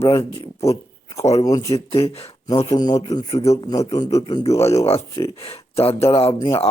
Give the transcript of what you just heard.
আপনার কর্মক্ষেত্রে নতুন নতুন সুযোগ, নতুন নতুন যোগাযোগ আসছে, তার দ্বারা আপনি।